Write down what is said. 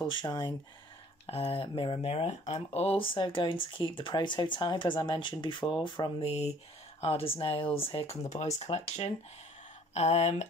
Shine Mirror Mirror. I'm also going to keep the prototype, as I mentioned before, from the Arders Nails Here Come the Boys collection.